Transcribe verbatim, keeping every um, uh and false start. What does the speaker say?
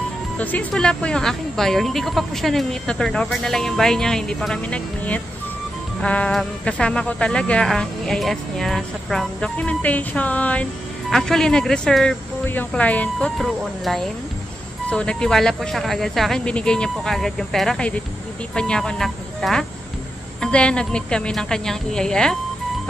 So, since wala po yung aking buyer, hindi ko pa po siya na-meet, na turnover na lang yung bahay niya, hindi pa kami nag-meet. Um, kasama ko talaga ang E I F niya sa from documentation. Actually, nag-reserve po yung client ko through online. So, nagtiwala po siya kaagad sa akin. Binigay niya po kaagad yung pera kaya hindi pa niya ako nakita. And then, nag-meet kami ng kanyang E I F.